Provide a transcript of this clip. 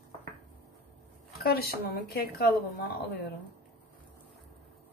Karışımımı kek kalıbıma alıyorum.